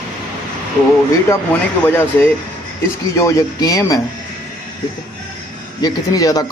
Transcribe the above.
तो heat up होने की वजह से इसकी जो ये केम है, ठीक है, ये कितनी ज़्यादा।